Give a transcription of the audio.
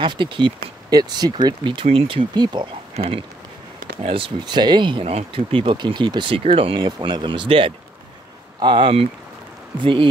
Have to keep it secret between two people. And as we say, you know, two people can keep a secret only if one of them is dead.